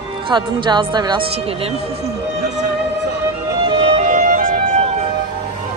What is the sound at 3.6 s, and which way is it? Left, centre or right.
Music, centre.